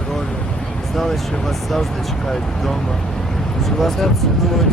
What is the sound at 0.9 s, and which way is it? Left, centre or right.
Speech, centre.